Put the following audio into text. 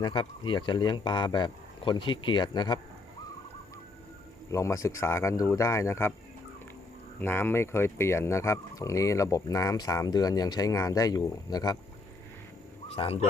นะครับที่อยากจะเลี้ยงปลาแบบคนขี้เกียจนะครับ ลองมาศึกษากันดูได้นะครับ น้ำไม่เคยเปลี่ยนนะครับ ตรงนี้ระบบน้ำ3 เดือนยังใช้งานได้อยู่นะครับ3 เดือน